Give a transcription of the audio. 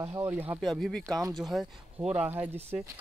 है और यहाँ पे अभी भी काम जो है हो रहा है, जिससे।